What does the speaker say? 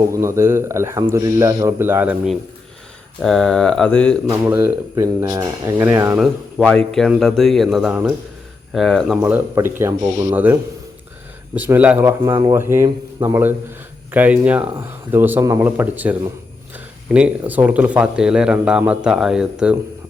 പോകുന്നത് അൽഹംദുലില്ലാഹി റബ്ബിൽ ആലമീൻ. അത് നമ്മൾ പിന്നെ എങ്ങനെയാണ് വായിക്കേണ്ടത് എന്നതാണ് നമ്മൾ പഠിക്കാൻ പോകുന്നത്. ബിസ്മില്ലാഹിർ റഹ്മാൻ റഹീം. നമ്മൾ കഴിഞ്ഞ ദിവസം നമ്മൾ പഠിച്ചിരുന്നു. ഇനി സൂറത്തുൽ ഫാത്തിഹയിലെ രണ്ടാമത്തെ ആയത്ത്.